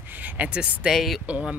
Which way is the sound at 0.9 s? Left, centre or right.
Centre.